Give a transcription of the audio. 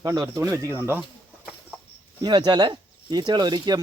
കണ്ടോ, ഒരു തുണി വെച്ചിരിക്കുന്നുണ്ടോ? ഇങ്ങനെ വെച്ചാൽ ഈച്ചകൾ ഒരിക്കലും.